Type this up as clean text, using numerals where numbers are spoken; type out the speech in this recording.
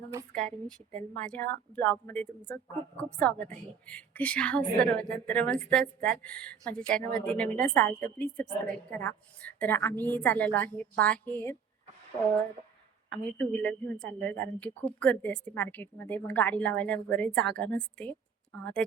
नमस्कार, मी शीतल. माझ्या ब्लॉगमध्ये तुमचं खूप खूप स्वागत आहे. कशा आहात सर्वजण? तर मस्त असताल. माझ्या चॅनलवरती नवीन असाल तर प्लीज सबस्क्राईब करा. तर आम्ही चाललेलो आहे बाहेर. तर आम्ही टू व्हीलर घेऊन चाललो आहे, कारण की खूप गर्दी असते मार्केटमध्ये, मग गाडी लावायला वगैरे जागा नसते.